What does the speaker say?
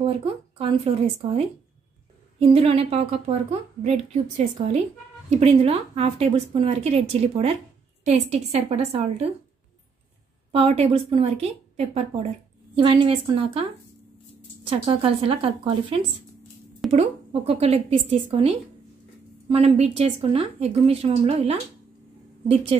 వరకు కార్న్ఫ్లోర్ వేసుకోవాలి. ఇందులోనే పావు కప్పు వరకు బ్రెడ్ క్యూబ్స్ వేసుకోవాలి. ఇప్పుడు ఇందులో half table spoon వరకు red chilli powder, టేస్టీకి సరిపడా సాల్ట్, పావు టేబుల్ స్పూన్ వరకు పెప్పర్ పౌడర్. ఇవన్నీ వేసుకున్నాక చక్కగా కలిసేలా కలుపుకోవాలి ఫ్రెండ్స్. ఇప్పుడు ఒక్కొక్క లెగ్ పీస్ తీసుకొని మనం బీట్ చేసుకున్న ఎగ్గు మిశ్రమంలో ఇలా డిప్.